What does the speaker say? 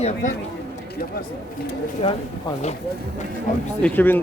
Yaparsın. Yani pardon. 2000.